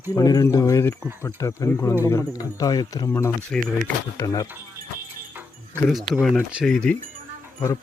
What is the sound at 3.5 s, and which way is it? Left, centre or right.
Speech, centre.